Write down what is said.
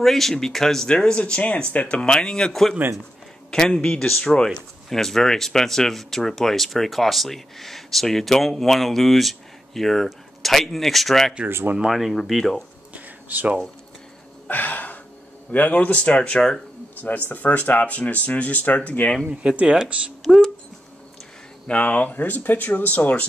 Because there is a chance that the mining equipment can be destroyed, and it's very expensive to replace, very costly. So you don't want to lose your Titan extractors when mining Rubedo. So we gotta go to the star chart. So that's the first option. As soon as you start the game, hit the X. Boop. Now here's a picture of the solar system.